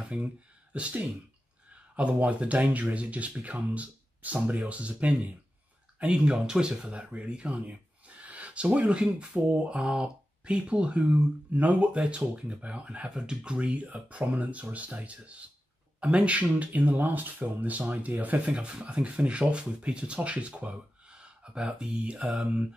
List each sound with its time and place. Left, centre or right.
0.1 s speech: centre
2.0 s speech: right
18.5 s speech: right